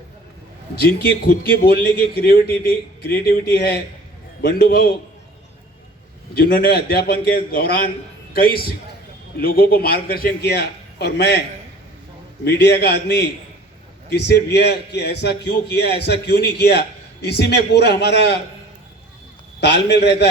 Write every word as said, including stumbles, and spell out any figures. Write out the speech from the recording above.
जिनकी खुद की बोलने की क्रिएटिविटी क्रिएटिविटी है, बंडू भाऊ, जिन्होंने अध्यापन के दौरान कई लोगों को मार्गदर्शन किया और मैं मीडिया का आदमी कि सिर्फ यह कि ऐसा क्यों किया, ऐसा क्यों नहीं किया, इसी में पूरा हमारा तालमेल रहता है।